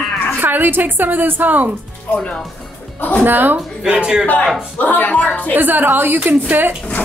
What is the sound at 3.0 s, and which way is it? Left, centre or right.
Speech, left.